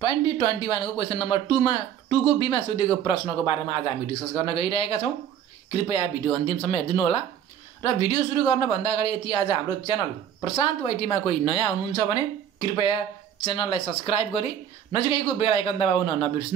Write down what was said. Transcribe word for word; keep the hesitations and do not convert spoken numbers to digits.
Twenty twenty वानको question number टूमा टूको बीमा सोधेको प्रश्नको बारेमा आज हामी डिस्कस गर्न गइरहेका छौँ। कृपया भिडियो अन्तिमसम्म हेरिदिनु होला र भिडियो सुरु गर्नभन्दा अगाडि यदि आज हाम्रो च्यानल प्रशान्त वाइटीमा कोही नयाँ हुनुहुन्छ भने कृपया च्यानललाई सब्सक्राइब गरी नजिकैको बेल आइकन दबाउन नबिर्स्नु।